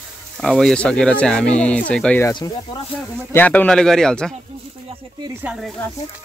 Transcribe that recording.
अब यो सकेर चाहिँ हामी चाहिँ गइरहेछौँ। त्यहाँ त उनीहरूले गरिहाल्छ।